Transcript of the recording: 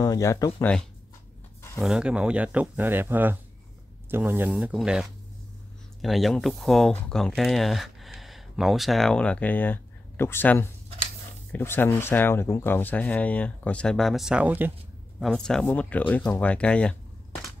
Giả trúc này, rồi nó cái mẫu giả trúc nó đẹp hơn, chung là nhìn nó cũng đẹp. Cái này giống trúc khô, còn cái mẫu sau là cây trúc xanh. Cái trúc xanh sau thì cũng còn size 2, còn size 3,6 m chứ, 3,6 m, 4,5 m, còn vài cây à.